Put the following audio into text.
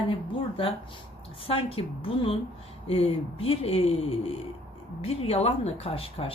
Burada sanki bunun bir yalanla karşı karşıya.